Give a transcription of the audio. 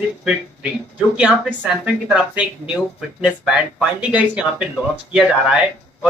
Fit 3, जो कि यहाँ पे सैमसंग की तरफ से एक new fitness band finally guys यहाँ पे लॉन्च किया जा रहा है। और